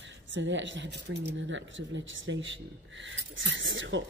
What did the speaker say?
So they actually had to bring in an act of legislation to stop.